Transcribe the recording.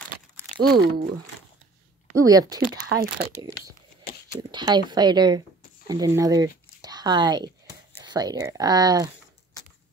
Ooh. Ooh, we have two TIE Fighters. We have a TIE Fighter and another TIE Fighter.